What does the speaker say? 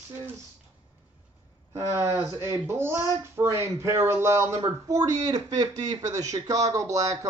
Has a black frame parallel, numbered 48 of 50 for the Chicago Blackhawks.